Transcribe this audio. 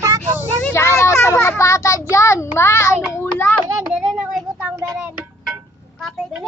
Shout out sa mga bata dyan. Ma, anong ulam? Beren, beren ako ibutang beren. Kape.